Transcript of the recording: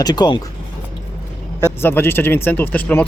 Znaczy Kong. Za 29 centów też promocja.